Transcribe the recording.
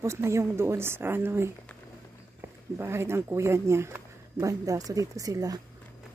Tapos na yung doon sa ano eh, bahay ng kuya niya, banda. So dito sila.